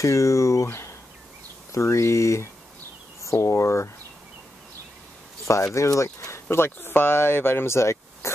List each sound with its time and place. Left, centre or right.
0.0 s speech: left
0.7 s insect: left
1.7 s speech: left
5.8 s speech: left